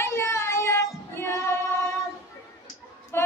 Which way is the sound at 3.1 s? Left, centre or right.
Left.